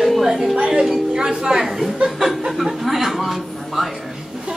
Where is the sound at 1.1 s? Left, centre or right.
Right.